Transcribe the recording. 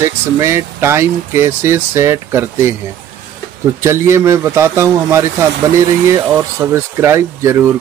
6 में टाइम कैसे सेट करते हैं। तो चलिए मैं बताता हूं, हमारे साथ बने रहिए और सब्सक्राइब जरूर।